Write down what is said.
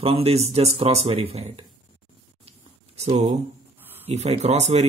From this, just cross verify it. So if I cross verify